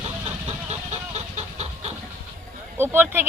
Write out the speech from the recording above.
উপর থেকে।